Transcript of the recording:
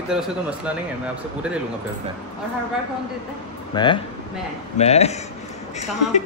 तरफ से तो मसला नहीं है, मैं आपसे पूरे ले लूँगा फिर मैं। और हर बार कौन देता है? मैं। मैं कहाँ?